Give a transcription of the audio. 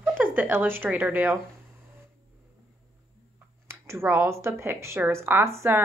What does the illustrator do? Draws the pictures. Awesome.